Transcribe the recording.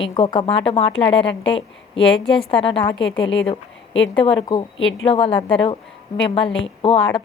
ఇంకొక మాట మాట్లాడారంటే ఏం చేస్తానో నాకే తెలియదు. ఇంతవరకు ఇంట్లో వాళ్ళందరూ మిమ్మల్ని ఓ ఆడ.